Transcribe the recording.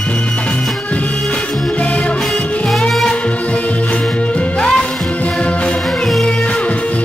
So listen very carefully, 'cause you know you.